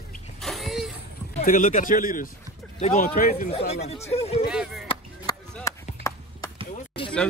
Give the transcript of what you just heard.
Take a look at cheerleaders. They going crazy in the sideline.